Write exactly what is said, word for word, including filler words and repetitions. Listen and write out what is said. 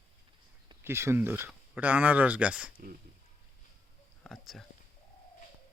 কি সুন্দর, ওটা আনারস গাছ। আচ্ছা।